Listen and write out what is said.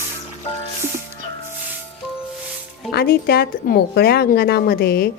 आणि त्यात मोकळ्या अंगणामध्ये.